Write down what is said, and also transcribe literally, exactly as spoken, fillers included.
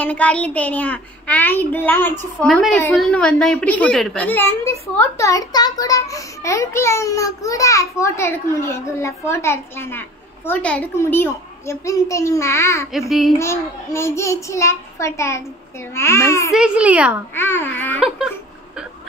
எனக்கு அதுல தெரியும். ஆ, இதெல்லாம் வச்சு போட்டோ மெமரி ஃபுல்னு வந்தா எப்படி போட்டோ எடுப்ப? இதுல இருந்து போட்டோ எடுத்தா கூட, எடுக்கலன்னா கூட போட்டோ எடுக்க முடியும். இதுல போட்டோ எடுக்கலன்னா போட்டோ எடுக்க முடியும். எப்படின்னு தெரியுமா? எப்படி? மெசேஜ்ல போட்டோ எடுத்துருவேன். மெசேஜ்லயா? ஆமா.